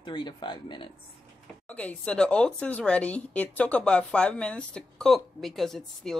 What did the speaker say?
3 to 5 minutes. Okay, so the oats is ready. It took about 5 minutes to cook because it's still